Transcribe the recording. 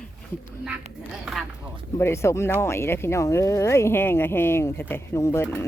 หนักแท้ทางถอด บ่ได้สมน้อยเลยพี่น้องเอ้ย แฮงก็แฮงแท้ๆ ลุงเบิ้ล